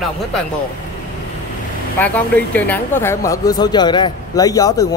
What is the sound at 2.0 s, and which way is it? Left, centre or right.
Speech, centre.